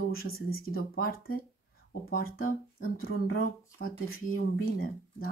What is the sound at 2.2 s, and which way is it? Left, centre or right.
Speech, left.